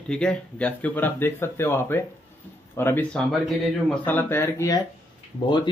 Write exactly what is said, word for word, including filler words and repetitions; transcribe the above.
ठीक है, गैस के ऊपर आप देख सकते हो वहाँ पे। और अभी सांभर के लिए जो मसाला तैयार किया है, बहुत ही।